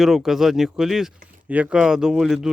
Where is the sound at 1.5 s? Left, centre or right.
Centre.